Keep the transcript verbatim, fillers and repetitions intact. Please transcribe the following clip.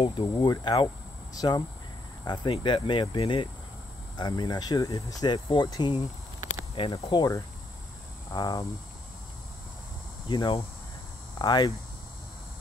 The wood out some. I think that may have been it. I mean, I should, if it said fourteen and a quarter, um, you know, I